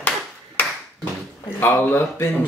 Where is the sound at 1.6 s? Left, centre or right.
Left.